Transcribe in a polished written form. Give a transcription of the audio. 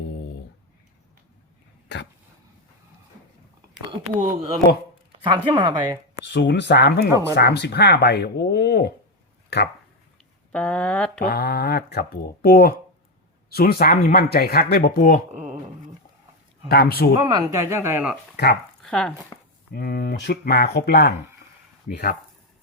ครับ ปู โอ้ 35ใบ 03ทั้งหมด 35ใบ โอ้ ครับ ปาดทุ ปาดครับปู ปู 03นี่มั่นใจคักได้บ่ปู ตามสูตร บ่มั่นใจจังไดเนาะ ครับ ค่ะ ชุดมาครบล่าง นี่ครับ